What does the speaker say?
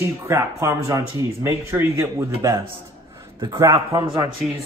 Cheap Kraft Parmesan cheese. Make sure you get with the best. The Kraft Parmesan cheese.